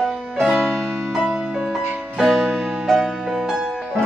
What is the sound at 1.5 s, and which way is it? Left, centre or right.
Music, centre.